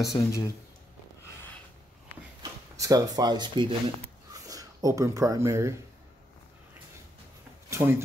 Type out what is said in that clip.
Engine. It's got a 5-speed in it. Open primary. 23.